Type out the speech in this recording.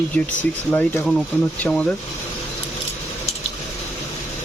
Z6 light এখন open হচ্ছে আমাদের।